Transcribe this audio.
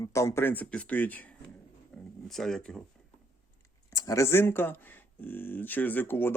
Там, в принципі, стоїть ця, як його, резинка, через яку вода.